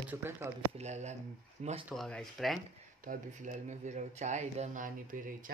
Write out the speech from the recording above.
चुका। तो अभी फ़िलहाल मस्त हुआ गाइस प्रैंक। तो अभी फ़िलहाल मैं पी रहा हूँ चाय, इधर नानी पी रही चाय।